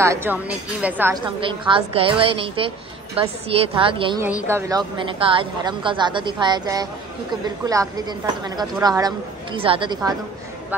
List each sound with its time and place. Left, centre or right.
0.0 s a man's voice: centre
1.4 s a woman's voice: centre